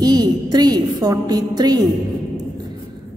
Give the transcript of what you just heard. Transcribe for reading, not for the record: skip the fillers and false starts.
E 3 43.